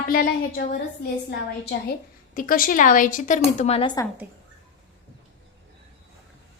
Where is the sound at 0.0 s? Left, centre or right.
Left.